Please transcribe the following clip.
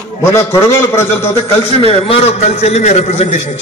మొన్న కొరగోలు ప్రజలతో కలిసి మేము ఎంఆర్ఓ కలిసి వెళ్ళి మేము రిప్రజెంటేషన్.